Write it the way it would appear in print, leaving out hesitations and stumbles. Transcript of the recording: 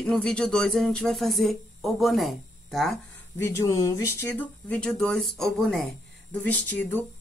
No vídeo 2, a gente vai fazer o boné, tá? Vídeo 1, vestido, vídeo 2, o boné. Do vestido,